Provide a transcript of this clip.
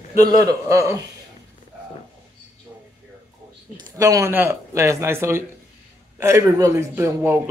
The little throwing up last night. So Avery really's been woke.